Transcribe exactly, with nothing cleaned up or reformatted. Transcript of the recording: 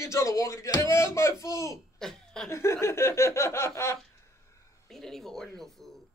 Trying to walk in the hey, where's my food? He didn't even order no food.